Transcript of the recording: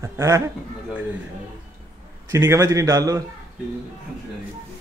हैं? मजा आ जाता है। चीनी कम है, चीनी डाल लो।